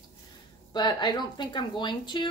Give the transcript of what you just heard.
But I don't think I'm going to.